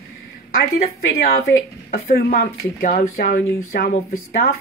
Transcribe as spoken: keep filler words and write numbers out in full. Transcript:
I did a video of it a few months ago showing you some of the stuff.